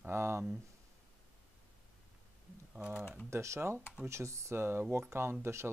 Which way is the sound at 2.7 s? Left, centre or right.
Right.